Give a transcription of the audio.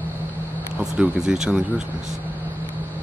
Hopefully we can see each other on Christmas.